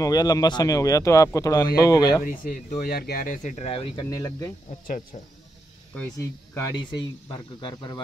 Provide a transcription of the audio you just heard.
हो गया, लंबा समय हो गया, तो आपको थोड़ा अनुभव हो गया। ड्राइवरी से 2011 से ड्राइवरी करने लग गए। अच्छा। तो इसी गाड़ी से ही घर पर।